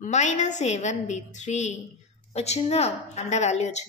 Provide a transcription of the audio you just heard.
Minus a1 b3 వచ్చిందా? Lambda value వచ్చింది.